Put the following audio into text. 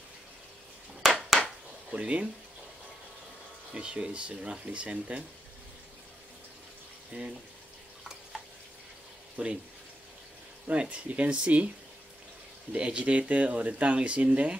Put it in. Make sure it's roughly center. And put in. Right, you can see the agitator or the tongue is in there.